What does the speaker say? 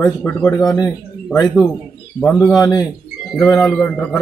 రైతు పెట్టుబడి కానీ, రైతు బంధు కానీ, 24 గంటల.